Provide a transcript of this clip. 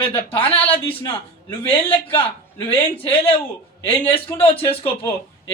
పెద్ద ప్రాణాల తీసిన నువ్వేం లెక్క, నువ్వేం చేయలేవు, ఏం చేసుకుంటావో చేసుకోపో.